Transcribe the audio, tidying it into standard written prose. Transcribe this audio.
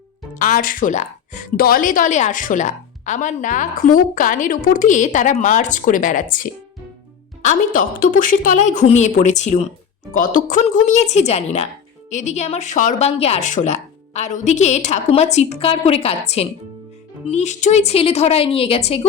আরশোলা, দলে দলে আরশোলা। আমার নাক মুখ কানের ওপর দিয়ে তারা মার্চ করে বেড়াচ্ছে। আমি তক্তপোষের তলায় ঘুমিয়ে পড়েছিলুম। কতক্ষণ ঘুমিয়েছি জানি না। এদিকে আমার সর্বাঙ্গে আরশোলা, আর ওদিকে ঠাকুমা চিৎকার করে কাঁদছেন। নিশ্চয়ই ছেলে ধরায় নিয়ে গেছে গো।